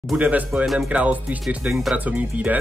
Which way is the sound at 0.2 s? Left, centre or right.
Right.